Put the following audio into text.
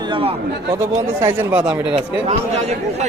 কত পর্যন্ত চাইছেন বাদাম এটার আজকে?